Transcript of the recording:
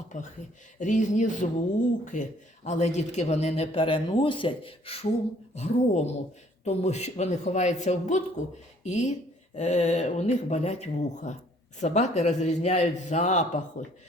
Запахи, різні звуки, але, дітки, вони не переносять шум грому, тому що вони ховаються в будку і у них болять вуха. Собаки розрізняють запахи.